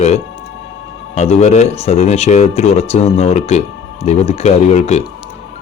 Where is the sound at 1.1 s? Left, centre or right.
Left.